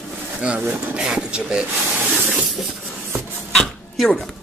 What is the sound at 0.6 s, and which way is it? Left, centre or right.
Speech, right.